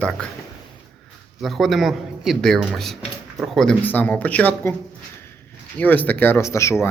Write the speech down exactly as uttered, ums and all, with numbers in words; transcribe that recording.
Так. Заходимо і дивимось. Проходимо з самого початку. І ось таке розташування.